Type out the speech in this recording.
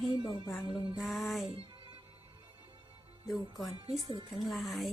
ให้เบาบางลงได้ ดูก่อนภิกษุทั้งหลาย